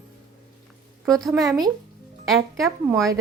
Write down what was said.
প্রথমে আমি 1 কাপ ময়দা।